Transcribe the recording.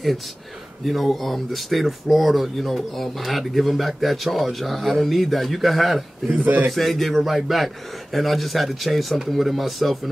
You know, the state of Florida, you know, I had to give them back that charge. I don't need that. You can have it. You know what I'm saying? Gave it right back. And I just had to change something within myself in